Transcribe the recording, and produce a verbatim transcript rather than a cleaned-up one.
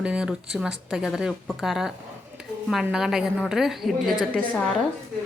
ರುಚಿ ಮಸ್ತ್ ಆಗ್ಯದ ರೀ. ಉಪ್ಪು ಖಾರ ಮಣ್ಣಗಂಡು ಆಗ್ಯದ ನೋಡ್ರಿ. ಇಡ್ಲಿ ಜೊತೆ ಸಾರು.